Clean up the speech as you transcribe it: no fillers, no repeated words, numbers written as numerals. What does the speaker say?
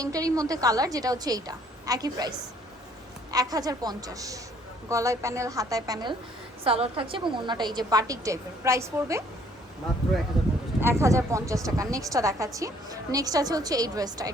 সেমটারই মধ্যে কালার যেটা হচ্ছে এইটা, একই প্রাইস 1050। গলায় প্যানেল, হাতায় প্যানেল, সালোয়ার থাকছে এবং ওড়নাটা এই যে বাটিক টাইপের। প্রাইস পড়বে মাত্র 1050 টাকা। 1050 টাকা। নেক্সটটা দেখাচ্ছি। নেক্সট আছে হচ্ছে এই ড্রেসটা।